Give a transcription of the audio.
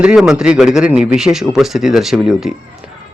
मंत्री गडकरींनी विशेष उपस्थिती दर्शविली होती.